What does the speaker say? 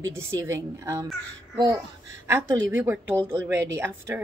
Be deceiving. Well, actually, we were told already after.